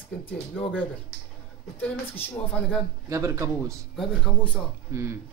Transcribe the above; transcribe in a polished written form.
سكينتين اللي هو جابر، والتاني ماسك الشومه واقف على جنب. جابر كابوس. جابر كابوس آه.